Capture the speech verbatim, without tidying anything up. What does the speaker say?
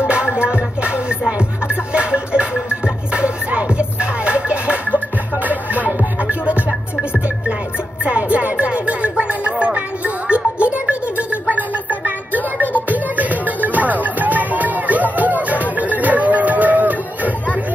Down, down like an enzyme. I tuck the haters in like it's bedtime. Yes, I make your head rock like I'm red wine. I kill the track to its deadline. Tick time, time, You don't really, really wanna mess around here. You, you don't really, really wanna mess around. You don't really, you don't really, really wanna mess around here. You don't, you don't really, really wanna mess around here.